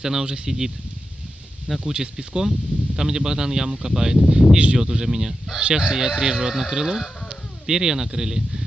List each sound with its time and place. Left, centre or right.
0.0 s speech: centre
1.9 s speech: centre